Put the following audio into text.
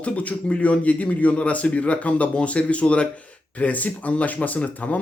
6,5 milyon 7 milyon arası bir rakamda bonservis olarak prensip anlaşmasını tamamladı.